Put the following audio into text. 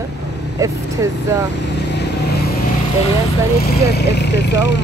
افتضاح، یعنی اصلا یه چیزی از افتضاح.